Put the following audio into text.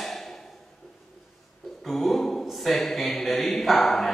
To secondary carbon.